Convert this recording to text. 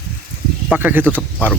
পাকা খেতে তো পারব।